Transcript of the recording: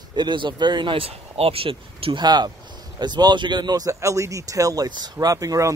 It is a very nice option to have. As well as you're going to notice the LED taillights wrapping around.